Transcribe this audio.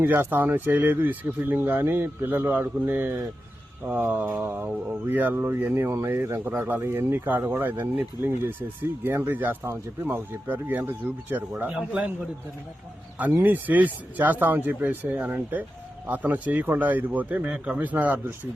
చేస్తామని చేయలేదు. ఇసుక ఫిల్లింగ్ కానీ పిల్లలు ఆడుకునే ఉయ్యాలు ఇవన్నీ ఉన్నాయి, రంకురాటాలు ఇవన్నీ కాడ కూడా ఇవన్నీ ఫిల్లింగ్ చేసేసి గ్యానరీ చేస్తామని చెప్పి మాకు చెప్పారు. గ్యానరీ చూపించారు కూడా. అన్నీ చేస్తామని చెప్పేసి అని అంటే అతను చేయకుండా ఇది పోతే మేము కమిషనర్ గారి దృష్టికి.